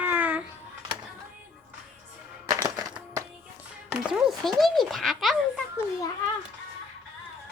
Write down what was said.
미조이 생일이 다가온다고요.